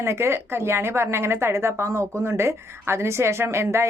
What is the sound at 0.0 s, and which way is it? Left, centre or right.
A woman's voice, right.